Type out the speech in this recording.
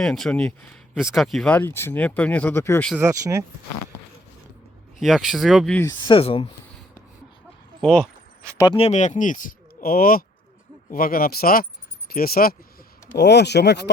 Nie wiem, czy oni wyskakiwali, czy nie. Pewnie to dopiero się zacznie, jak się zrobi sezon. O, wpadniemy jak nic. O, uwaga na psa, piesa. O, ziomek wpadł.